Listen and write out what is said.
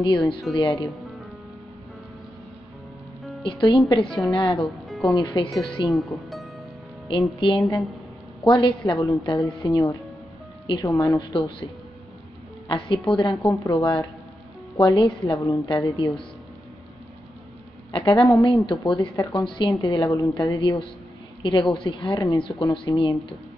En su diario. Estoy impresionado con Efesios 5. Entiendan cuál es la voluntad del Señor y Romanos 12. Así podrán comprobar cuál es la voluntad de Dios. A cada momento puedo estar consciente de la voluntad de Dios y regocijarme en su conocimiento.